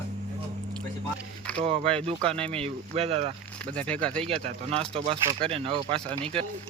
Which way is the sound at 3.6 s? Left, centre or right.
Centre.